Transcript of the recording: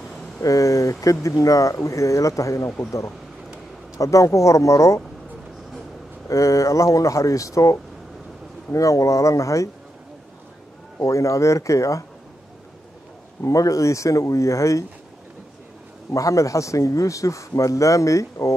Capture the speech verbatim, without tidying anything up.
Kadibna wixii ay ila tahay inaan ku daro. Haddaan ku hormaro, Allah u naxariisto ningaan walaalanahay oo ina adeerkay ah, magaciisana uu yahay Maxamed Xasan Yuusuf Maadlaamey oo.